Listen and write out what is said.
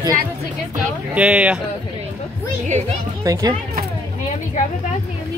Yeah. Thank you. Naomi, grab it back, Naomi.